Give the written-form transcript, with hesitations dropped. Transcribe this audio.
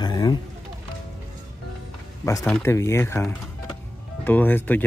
Bastante vieja. Todo esto ya.